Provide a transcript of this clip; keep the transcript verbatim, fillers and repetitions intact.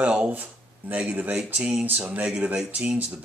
Twelve, negative eighteen, so negative eighteen is the